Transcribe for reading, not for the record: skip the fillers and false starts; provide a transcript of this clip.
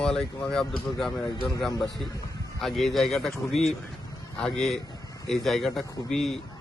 আলাইকুম, আমি আব্দুলপুর গ্রামের একজন গ্রামবাসী। আগে এই জায়গাটা খুবই।